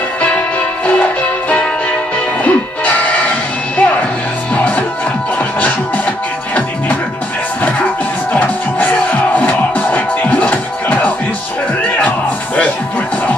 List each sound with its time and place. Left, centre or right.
1.5 s music: centre
8.3 s music: centre